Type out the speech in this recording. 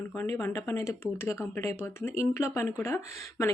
అనుకోండి, వంట పని అయితే పూర్తిగా కంప్లీట్ అయిపోతుంది. ఇంట్లో పని కూడా మనకి.